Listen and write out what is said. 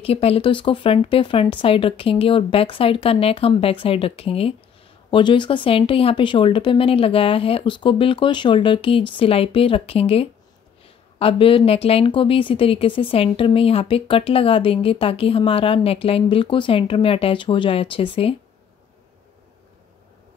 देखिए पहले तो इसको फ्रंट पे फ्रंट साइड रखेंगे और बैक साइड का नेक हम बैक साइड रखेंगे और जो इसका सेंटर यहाँ पे शोल्डर पे मैंने लगाया है उसको बिल्कुल शोल्डर की सिलाई पे रखेंगे। अब नेकलाइन को भी इसी तरीके से सेंटर में यहाँ पे कट लगा देंगे ताकि हमारा नेकलाइन बिल्कुल सेंटर में अटैच हो जाए अच्छे से।